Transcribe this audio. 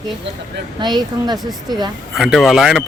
నైకంగా సుస్థిగా. అంటే వాళ్ళ ఆయన.